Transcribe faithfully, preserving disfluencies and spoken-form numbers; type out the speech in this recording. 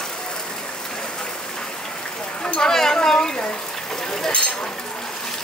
要不要洋葱？